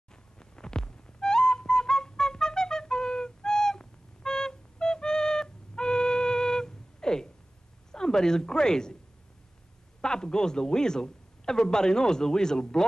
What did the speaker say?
Hey, somebody's crazy. Pop goes the weasel. Everybody knows the weasel blows.